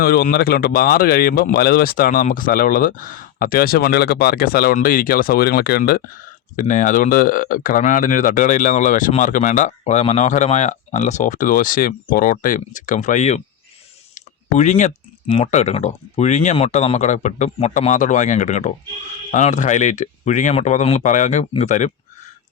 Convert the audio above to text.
ഒരു 1.5 kilometre bar കഴിയുമ്പം വലതുവശത്താണ് നമുക്ക് സ്ഥലമുള്ളത്. അത്യാവശ്യം വണ്ടികളൊക്കെ പാർക്ക് ചെയ്യാൻ സ്ഥലമുണ്ട്, ഇരിക്കാനുള്ള സൗകര്യങ്ങളൊക്കെ ഉണ്ട്. പിന്നെ അതുകൊണ്ട് കടമ്പനാടിനൊരു തട്ടുകടയില്ല എന്നുള്ള വിഷമം ആർക്കും വേണ്ട. വളരെ മനോഹരമായ നല്ല സോഫ്റ്റ് ദോശയും പൊറോട്ടയും ചിക്കൻ ഫ്രൈയും പുഴുങ്ങിയ മുട്ട കിട്ടും കേട്ടോ. പുഴുങ്ങിയ മുട്ട നമുക്കവിടെ കിട്ടും. മുട്ട മാത്രമായിട്ട് വാങ്ങിക്കാൻ കിട്ടും കേട്ടോ. അതാണ് അവിടുത്തെ ഹൈലൈറ്റ്. പുഴുങ്ങിയ മുട്ട മാത്രം നിങ്ങൾ പറയാമെങ്കിൽ നിങ്ങൾക്ക് തരും.